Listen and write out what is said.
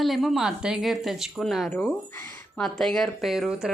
ఏమో మా అత్తయ్య గారు తెచ్చుకున్నారు. మా అత్తయ్య గారి పేరు.